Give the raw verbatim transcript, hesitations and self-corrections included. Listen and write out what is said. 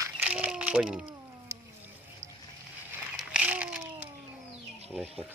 ពេញនេះ។